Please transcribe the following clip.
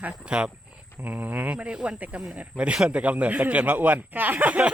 ครับ อืม ไม่ได้อ้วนแต่กำเนิด ไม่ได้อ้วนแต่กำเนิดแต่เกิดมาอ้วน ค่ะ